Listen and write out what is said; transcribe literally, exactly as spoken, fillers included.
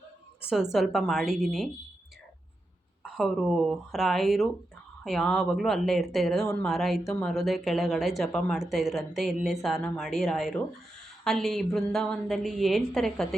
So ಸ್ವಲ್ಪ ಮಾಡಿದ್ದೀನಿ. ಅವರು ರಾಯರು ಯಾವಾಗಲೂ ಅಲ್ಲೇ ಇರ್ತಾಯಿದ್ರು. ಒಂದು ಮರ ಇತ್ತು, ಮರದ ಕೆಳಗಡೆ ಜಪ ಮಾಡ್ತಾಯಿದ್ರಂತೆ, ಇಲ್ಲೇ ಸ್ನಾನ ಮಾಡಿ ರಾಯರು. ಅಲ್ಲಿ ಬೃಂದಾವನದಲ್ಲಿ ಹೇಳ್ತಾರೆ ಕತೆ.